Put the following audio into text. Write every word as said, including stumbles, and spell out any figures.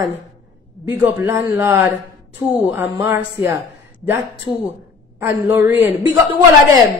Big up landlord too and Marcia. That too. And Lorraine. Big up the whole of them.